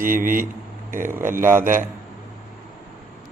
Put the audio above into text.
ജീവി വല്ലാതെ.